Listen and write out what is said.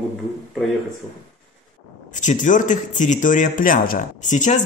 Могут проехать свободно. В-четвертых, территория пляжа. Сейчас